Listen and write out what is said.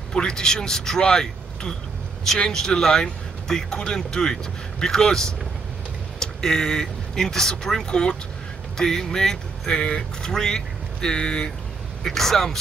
Politicians try to change the line, they couldn't do it because in the Supreme Court they made three exams.